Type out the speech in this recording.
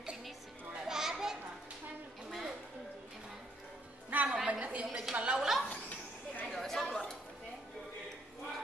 Finish it. Rabbit. Emma. Emma. Nó ăn một mình nó thì không được nhưng mà lâu lắm. Rồi sốt ruột. Okay.